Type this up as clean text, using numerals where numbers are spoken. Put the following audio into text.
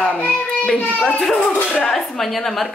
24 horas. Mañana marca.